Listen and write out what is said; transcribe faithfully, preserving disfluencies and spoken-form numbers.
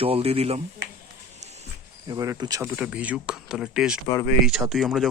জল দিয়ে দিলাম। এবার একটু ছাতুটা ভিজুক, তাহলে টেস্ট বাড়বে। এই ছাতুই আমরা যখন।